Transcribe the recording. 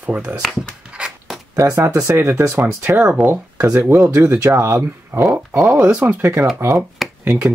for this. That's not to say that this one's terrible, because it will do the job. Oh, this one's picking up. Oh, in